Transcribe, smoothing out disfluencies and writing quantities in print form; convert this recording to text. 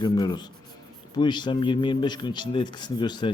gömüyoruz. Bu işlem 20-25 gün içinde etkisini gösterecek.